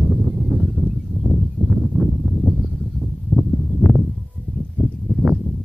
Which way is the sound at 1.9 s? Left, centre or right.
Left.